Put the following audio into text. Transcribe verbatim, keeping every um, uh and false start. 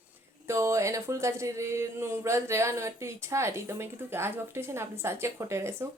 તો એને ફૂલકાજરીનું વ્રત રહેવાનું એટલી ઈચ્છા હતી, તો મેં કીધું કે આજ વખતે છે ને આપણે સાચે ખોટે રહેશું.